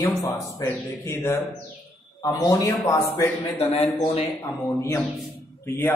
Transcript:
Phosphate. देखिए इधर ammonium phosphate में धनायन कौन है? अमोनियम। तो ये।